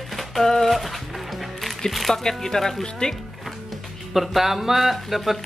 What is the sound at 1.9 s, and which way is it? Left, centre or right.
Speech, centre.